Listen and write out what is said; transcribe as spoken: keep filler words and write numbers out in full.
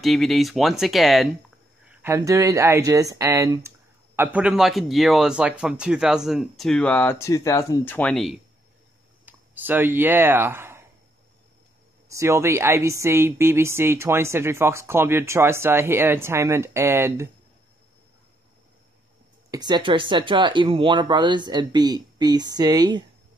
D V Ds once again. Haven't done it in ages, and I put them like in year orders, like from two thousand to uh, two thousand twenty. So yeah. See all the A B C, B B C, twentieth Century Fox, Columbia, TriStar, Hit Entertainment, and et cetera, et cetera. Even Warner Brothers and B B C.